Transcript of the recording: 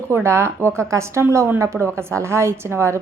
కూడా ఒక కష్టంలో ఉన్నప్పుడు ఒక సలహా ఇచ్చిన వారు.